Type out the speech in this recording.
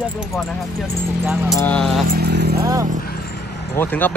ชือกลงก่อนนะครับเชือกที่ผูกช้างเรา โอ้โหถึงกับ